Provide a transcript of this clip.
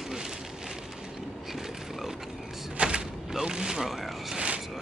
Logan's Row House. So